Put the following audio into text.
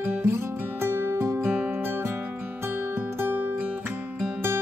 (no speech)